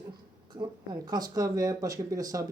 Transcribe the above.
Yani kaska veya başka bir yere sabit.